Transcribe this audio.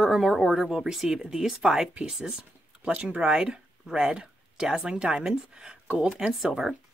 Or more order will receive these 5 pieces: Blushing Bride, red, Dazzling Diamonds, gold, and silver.